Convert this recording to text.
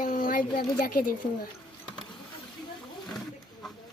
Mobile पे अभी जाके देखूंगा।